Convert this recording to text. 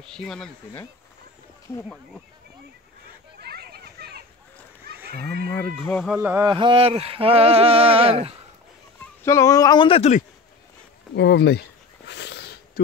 সীমানা দিছি না। আমার গলার হার। চলো আমন তুলি, অভাব নাই।